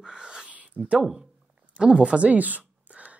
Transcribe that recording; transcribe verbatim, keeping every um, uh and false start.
Então, eu não vou fazer isso.